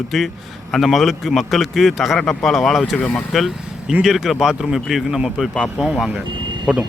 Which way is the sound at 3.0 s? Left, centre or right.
Left.